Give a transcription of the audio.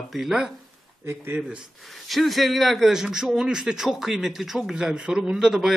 Rahatlığıyla ekleyebilirsin. Şimdi sevgili arkadaşım şu 13'te çok kıymetli, çok güzel bir soru. Bunda da bayağı